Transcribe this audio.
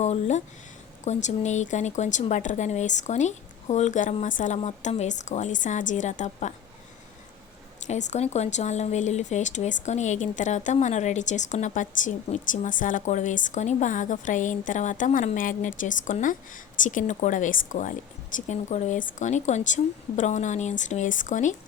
బౌల్లో కొంచెం నెయ్యి కానీ కొంచెం బటర్ కానీ వేసుకొని హోల్ గరం మసాలా మొత్తం వేసుకోవాలి, సాజీరా తప్ప. వేసుకొని కొంచెం అల్లం వెల్లుల్లి పేస్ట్ వేసుకొని వేగిన తర్వాత మనం రెడీ చేసుకున్న పచ్చి మిర్చి మసాలా కూడా వేసుకొని బాగా ఫ్రై అయిన తర్వాత మనం మ్యాగ్నేట్ చేసుకున్న చికెన్ కూడా వేసుకోవాలి. చికెన్ కూడా వేసుకొని కొంచెం బ్రౌన్ ఆనియన్స్ని వేసుకొని.